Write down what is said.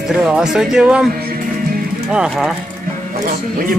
Здравствуйте вам. Ага.